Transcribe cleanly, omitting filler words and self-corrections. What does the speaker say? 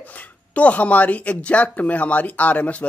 तो हमारी एग्जैक्ट में हमारी RMS।